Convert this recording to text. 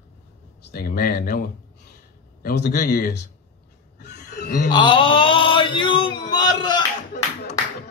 I was thinking, man, that was the good years. Oh, you mother!